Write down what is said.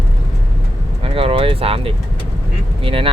งั้นก็103ดิ มีในหน้า